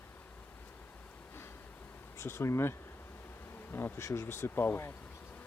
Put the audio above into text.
Przesuńmy. No, tu się już wysypały.